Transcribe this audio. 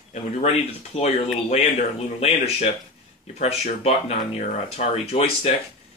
And when you're ready to deploy your little lander, lunar lander ship, you press your button on your Atari joystick.